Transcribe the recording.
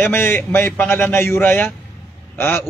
Kaya may pangalan na Uriah?